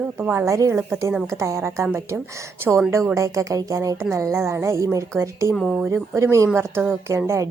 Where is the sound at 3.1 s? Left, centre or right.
Right.